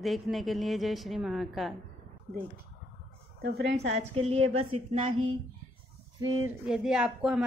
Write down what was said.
देखने के लिए जय श्री महाकाल। देखिए तो फ्रेंड्स आज के लिए बस इतना ही। फिर यदि आपको हमारा।